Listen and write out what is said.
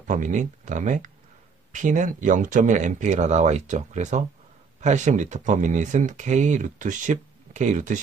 Per minute, 그 다음에 P는 0.1 MPa라 나와 있죠. 그래서 80리터 per minute은 K 루트 10, K 루트.